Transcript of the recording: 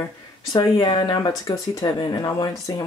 So yeah, now I'm about to go see Tevin, and I wanted to see him.